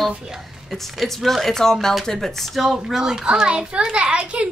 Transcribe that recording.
It's all melted, but still really cold. Oh, I feel that I can.